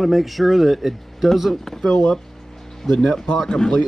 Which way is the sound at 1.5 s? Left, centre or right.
Centre.